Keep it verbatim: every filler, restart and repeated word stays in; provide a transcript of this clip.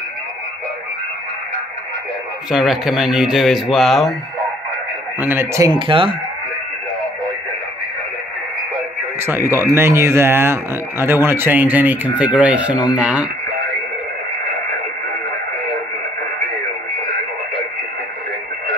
which I recommend you do as well. I'm gonna tinker. Looks like we've got a menu there. I don't want to change any configuration on that.